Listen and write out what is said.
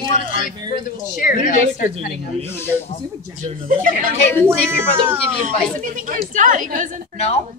You want to see if your brother will share. I start cutting up. Caitlin, see if your brother will give you a bite. I think he's done. He goes in. No?